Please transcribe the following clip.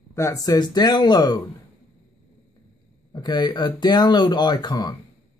that says download. Okay, a download icon.